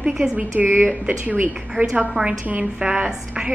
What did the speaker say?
Because we do the 2-week hotel quarantine first. I don't